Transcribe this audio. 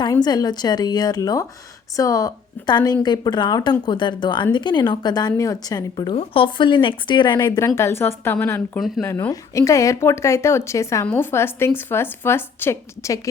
Times వెళ్ళొచ్చారు ఇయర్లో. So తను ఇంకా ఇప్పుడు రావటం కుదరదు, అందుకే నేను ఒక్కదాన్ని వచ్చాను ఇప్పుడు. Hopefully next year అయినా ఇద్దరం కలిసి వస్తామని అనుకుంటున్నాను. ఇంకా ఎయిర్పోర్ట్కి అయితే వచ్చేసాము. First things first, first check.